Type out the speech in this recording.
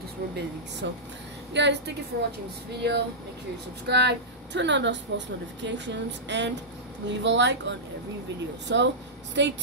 Because we're busy. So, guys, thank you for watching this video. Make sure you subscribe, turn on those post notifications, and leave a like on every video. So, stay tuned.